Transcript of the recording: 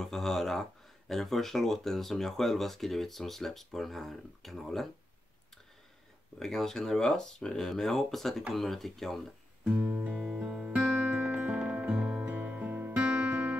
Att få höra är den första låten som jag själv har skrivit som släpps på den här kanalen. Jag är ganska nervös, men jag hoppas att ni kommer att tycka om det.